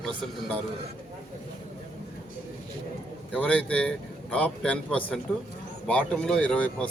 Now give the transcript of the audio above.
Percent ఉన్నారు. ఎవరైతే top 10%, బాటంలో 20.